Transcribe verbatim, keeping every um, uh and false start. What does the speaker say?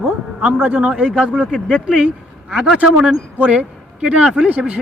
আমরা যেন এই গাছগুলোকে দেখলেই আগাছা মনে করে কেটে না ফেলি, সে বিষয়ে।